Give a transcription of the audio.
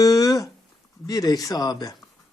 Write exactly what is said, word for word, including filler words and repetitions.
bir eksi A B.